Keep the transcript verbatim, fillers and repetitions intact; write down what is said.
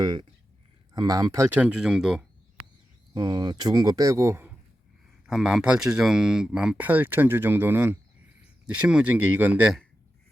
한 만 팔천 주 정도 어, 죽은 거 빼고 한 만 팔천 주, 만 팔천 주 정도는 심어진 게 이건데.